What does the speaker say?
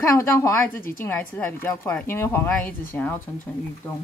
看，让黄爱自己进来吃还比较快，因为黄爱一直想要蠢蠢欲动。